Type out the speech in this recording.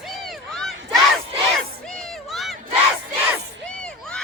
Justice! Justice!